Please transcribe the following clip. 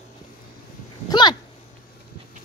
Come on.